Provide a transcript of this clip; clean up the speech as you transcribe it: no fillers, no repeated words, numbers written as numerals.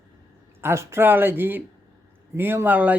Astrology, numerology.